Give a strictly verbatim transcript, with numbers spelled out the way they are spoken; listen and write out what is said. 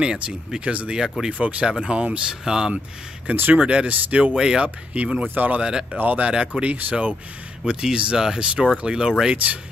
Financing because of the equity folks have in homes. Um, consumer debt is still way up, even with all that, all that equity. So with these uh, historically low rates,